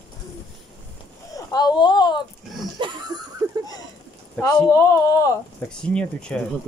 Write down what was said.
Алло! Такси. Алло! Такси не отвечает.